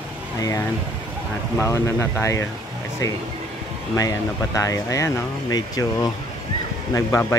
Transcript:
Ayan. At mauna na tayo kasi may ano pa tayo. Ayan oh, medyo nagbabay.